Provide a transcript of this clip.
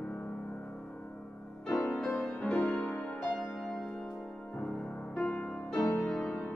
(no speech)